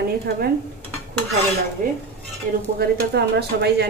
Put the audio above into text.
বানিয়ে খাবেন, খুব ভালো লাগবে। এর উপকারিতা তো আমরা সবাই জানি।